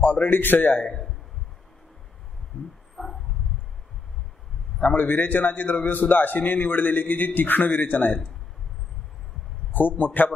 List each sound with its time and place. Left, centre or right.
0.0 s a man's voice: left
4.8 s a man's voice: left
9.7 s a man's voice: left